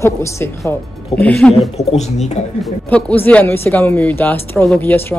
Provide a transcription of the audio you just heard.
ფოკუსი, ხო. ფოკუსი არა, ფოკუსნიკა. ფოკუსი, ანუ ისე გამომივიდა ასტროლოგიას რო.